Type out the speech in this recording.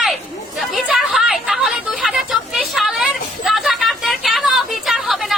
বিচার হয়, তাহলে 2024 সালের রাজাকারদের কেন বিচার হবে না?